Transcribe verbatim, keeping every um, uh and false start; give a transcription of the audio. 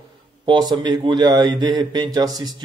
possa mergulhar e de repente assistir.